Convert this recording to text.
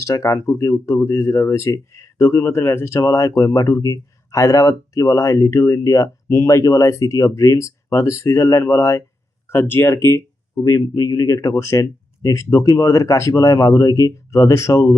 কানপুরকে, উত্তরপ্রদেশে যেটা রয়েছে। দক্ষিণ ভারতের ম্যানচেস্টার বলা হয় কোয়েম্বাটুরকে। হায়দ্রাবাদকে বলা হয় লিটল ইন্ডিয়া। মুম্বাইকে বলা হয় city of dreams. ভারতের সুইজারল্যান্ড বলা হয় খাজ্জিয়ারকে। খুবই ইউনিক একটা কোশ্চেন। নেক্সট, দক্ষিণ ভারতের কাশী বলা হয় মাদুরাইকে। হ্রদের শহর।